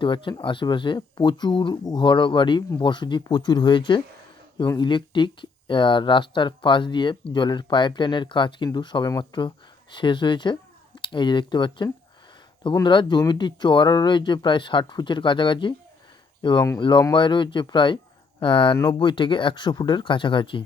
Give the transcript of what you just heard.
দেখতে পাচ্ছেন আশেপাশে প্রচুর ঘর বাড়ি বসতি প্রচুর হয়েছে এবং ইলেকট্রিক রাস্তার পাশ দিয়ে জলের পাইপলাইনের কাজ কিন্তু সবেমাত্র শেষ হয়েছে। এই যে দেখতে পাচ্ছেন। তো বন্ধুরা, জমিটি চওড়া রয়েছে প্রায় 60 ফুটের কাছাকাছি এবং লম্বায় রয়েছে প্রায় 90 থেকে 100 ফুটের কাছাকাছি।